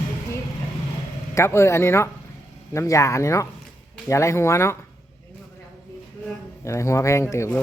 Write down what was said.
กับอันนี้เนาะ น้ำยาอันนี้เนาะ ยาไล่หัวเนาะ ยาไล่หัวแพงเติบอยู่